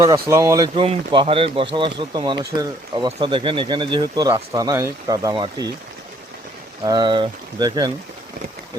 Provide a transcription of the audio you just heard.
আসসালামু আলাইকুম। পাহাড়ের বসবাসরত মানুষের অবস্থা দেখেন, এখানে যেহেতু রাস্তা নাই, কাদামাটি। দেখেন।